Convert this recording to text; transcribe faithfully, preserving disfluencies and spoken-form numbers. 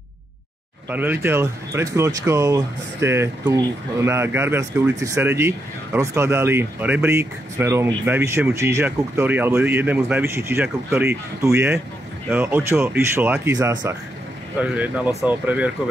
Pán veliteľ, pred chvíľočkou ste tu na Garbiarskej ulici v Seredi rozkladali rebrík smerom k najvyššiemu činžiaku, ktorý, alebo jednému z najvyšších činžiakov, ktorý tu je. O čo išlo, aký zásah? Takže jednalo sa o previerkové